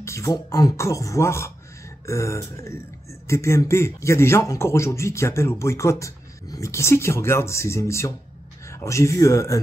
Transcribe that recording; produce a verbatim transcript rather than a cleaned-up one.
Qui vont encore voir euh, T P M P. Il y a des gens encore aujourd'hui qui appellent au boycott. Mais qui c'est qui regarde ces émissions? Alors j'ai vu euh, un